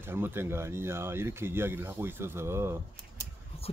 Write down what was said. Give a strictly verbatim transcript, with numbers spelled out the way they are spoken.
잘못된 거 아니냐 이렇게 이야기를 하고 있어서.